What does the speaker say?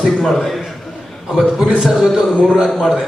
ಮಾಡಿದೆ. ಮತ್ತು ಪುನೀತ್ ಸರ್ ಜೊತೆ ಒಂದು ಮೂರ್ನಾಲ್ಕು ಮಾಡಿದೆ.